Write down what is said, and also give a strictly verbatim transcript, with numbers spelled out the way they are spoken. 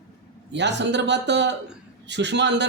या संदर्भात सुषमा अंधारे.